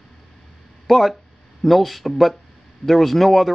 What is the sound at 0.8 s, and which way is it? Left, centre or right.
Speech, centre.